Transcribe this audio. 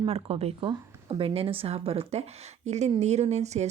ಮಾಡ್ಕೋಬೇಕು, ಬೆಣ್ಣೆನೂ ಸಹ ಬರುತ್ತೆ. ಇಲ್ಲಿ ನೀರನ್ನೇನು.